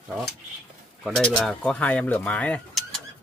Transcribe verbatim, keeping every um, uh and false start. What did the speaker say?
Đó. Còn đây là có hai em lửa mái này.